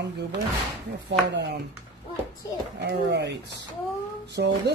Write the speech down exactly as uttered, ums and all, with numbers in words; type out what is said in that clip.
Goober. You're gonna fall down. One, two, All right. Four. So this.